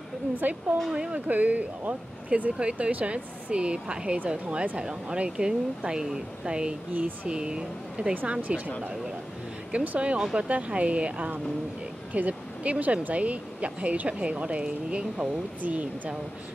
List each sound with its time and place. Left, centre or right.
0.4 s speech: right
0.9 s speech: centre
1.2 s speech: right
6.9 s speech: right
7.3 s speech: centre
8.4 s speech: right
9.7 s speech: right